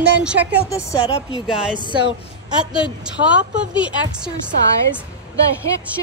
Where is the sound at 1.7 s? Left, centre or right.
Centre.